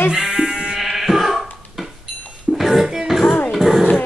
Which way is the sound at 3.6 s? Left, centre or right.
Centre.